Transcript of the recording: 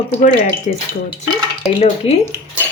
పప్పు కూడా యాడ్ చేసుకోవచ్చు. ఫ్రైలోకి.